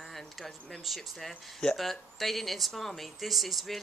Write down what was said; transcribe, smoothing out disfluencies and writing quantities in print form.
And go to memberships there. Yeah. But they didn't inspire me. This is really.